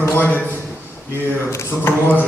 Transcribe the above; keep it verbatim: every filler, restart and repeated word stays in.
Проводять і супроводжують.